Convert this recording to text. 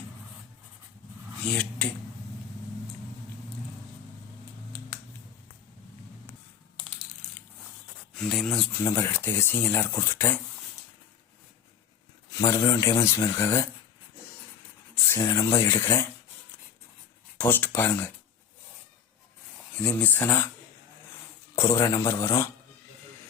8. Diamonds number எடுத்து guessing எல்லோரும் கொடுத்துட்டேன். மறுபடியும் டைமண்ட்ஸ் நம்பருக்காக சில நம்பர் எடுக்கிறேன். போஸ்ட் பாருங்கள். இது மிஸ் ஆனால் கொடுக்குற நம்பர் வரும்.